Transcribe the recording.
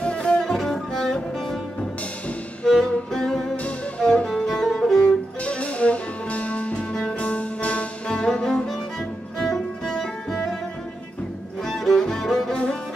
(no speech)